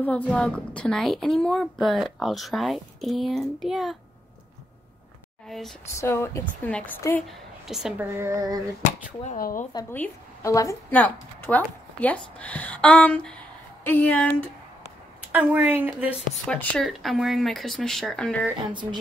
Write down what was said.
If I'll vlog tonight anymore, but I'll try, and yeah. Guys, so it's the next day, December 12th, I believe. 11th? No, 12th? Yes. And I'm wearing this sweatshirt. I'm wearing my Christmas shirt under and some jeans.